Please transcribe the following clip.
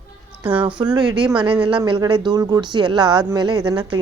Full ಇಡೀ ಮನೆಯನ್ನೆಲ್ಲ ಮೇಲ್ಗಡೆ ಧೂಳು ಗುಡಿಸಿ ಎಲ್ಲ ಆದಮೇಲೆ ಇದನ್ನು ಕ್ಲೀನ್.